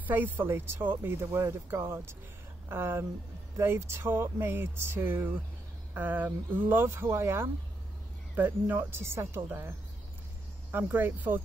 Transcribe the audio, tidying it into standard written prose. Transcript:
Faithfully taught me the Word of God. They've taught me to love who I am, but not to settle there. I'm grateful.